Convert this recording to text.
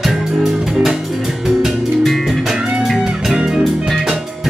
(no speech)